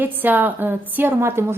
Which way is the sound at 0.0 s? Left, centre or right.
Right.